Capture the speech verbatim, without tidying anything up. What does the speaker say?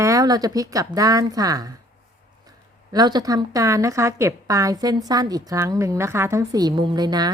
แล้วเราจะพลิกกลับด้านค่ะ เราจะทำการนะคะ เก็บปลายเส้นสั้นอีกครั้งหนึ่งนะคะ ทั้งสี่มุมเลยนะ